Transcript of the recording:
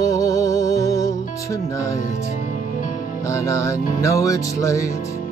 Tonight, and I know it's late.